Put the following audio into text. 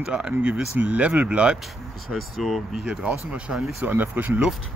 Unter einem gewissen Level bleibt. Das heißt so wie hier draußen wahrscheinlich, so an der frischen Luft.